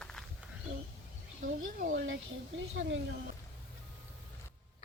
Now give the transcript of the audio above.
여기가 원래 개구리 사는 정말.